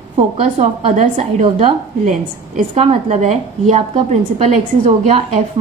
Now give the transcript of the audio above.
Focus of other side of the lens. इसका मतलब है ये आपका प्रिंसिपल एक्सिस हो गया।